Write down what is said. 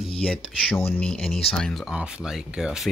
yet shown me any signs of like